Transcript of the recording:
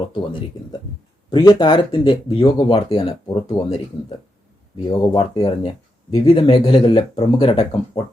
പുറത്തു വന്നിരിക്കുന്നത്. പ്രിയ താരത്തിന്റെ വിയോഗ വാർത്തയാണ് പുറത്തു വന്നിരിക്കുന്നത്. വിയോഗ വാർത്തയറിഞ്ഞ് വിവിധ മേഖലകളിലെ പ്രമുഖരടക്കം.